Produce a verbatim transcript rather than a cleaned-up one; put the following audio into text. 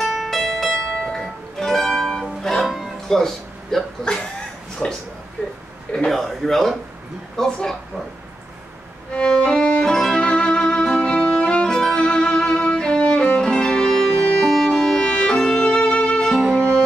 Okay. Close. Yep, close enough. Close enough. Good. And Yeller. You Ellen? Oh, fuck. Right.